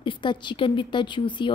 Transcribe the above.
इसका चिकन भी इतना जूसी।